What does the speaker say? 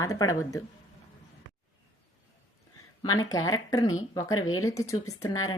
బాధపడవద్దు. మన క్యారెక్టర్ని ఒకరు వేలెత్తి చూపిస్తున్నారంటే.